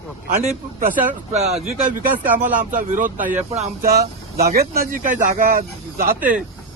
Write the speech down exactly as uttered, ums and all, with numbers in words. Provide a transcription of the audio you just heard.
आणि प्रशा प्र- जी काही विकास कामाला आमचा विरोध नाहीये, पण आमच्या जागेतनं जी काही जागा जाते.